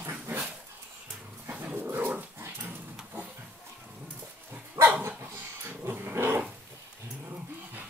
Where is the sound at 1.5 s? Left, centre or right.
Right.